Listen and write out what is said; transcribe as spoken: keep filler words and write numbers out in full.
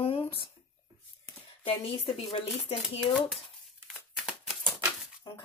Wounds that needs to be released and healed.